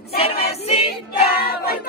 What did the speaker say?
Cervecita, voy.